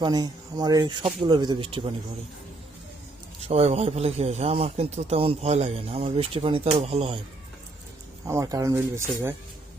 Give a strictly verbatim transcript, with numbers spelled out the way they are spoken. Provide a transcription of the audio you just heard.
পানি আমার এই সবগুলোর ভিতরে বৃষ্টির পানি পড়ে। সবাই ভয় পেলে কী হয়েছে, আমার কিন্তু তেমন ভয় লাগে না। আমার বৃষ্টির পানি তো আরও ভালো হয়, আমার কারেন্ট বিল বেঁচে যায়।